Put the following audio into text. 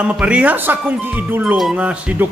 Maparehas akong giidulo nga si Dr.